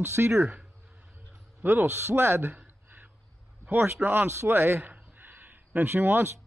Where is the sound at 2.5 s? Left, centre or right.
Right.